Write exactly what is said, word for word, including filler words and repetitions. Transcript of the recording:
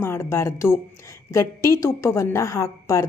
ಮಾಡಬಾರ್ದು, ಗಟ್ಟಿ ತುಪ್ಪವನ್ನು ಹಾಕಬಾರ್ದು.